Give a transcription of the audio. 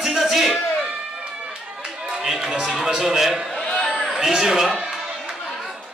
1日、元気出していきましょうね。DJ は。